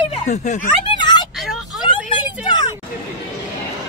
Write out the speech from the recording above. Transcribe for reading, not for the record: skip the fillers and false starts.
I've been I don't own a baby suit.